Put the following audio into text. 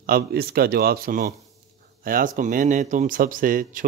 अब इसका जवाब सुनो। अयाज़ को मैंने तुम सबसे छुप।